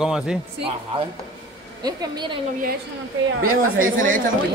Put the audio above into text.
¿Cómo así? Sí. Ajá. Es que miren, lo había hecho en aquella. Viejo, si ahí se le echan los